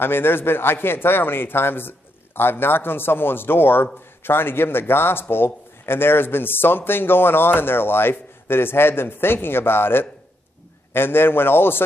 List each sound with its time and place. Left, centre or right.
0.0 s a man's voice: left